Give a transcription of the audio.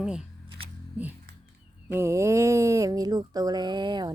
นี่ นี่ นี่มีลูกโตแล้ว